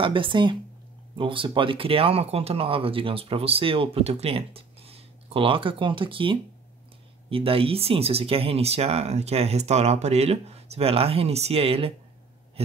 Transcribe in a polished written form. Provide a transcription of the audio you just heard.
Sabe a senha. Ou você pode criar uma conta nova, digamos, para você ou para o teu cliente. Coloca a conta aqui e daí sim, se você quer reiniciar, quer restaurar o aparelho, você vai lá, reinicia ele.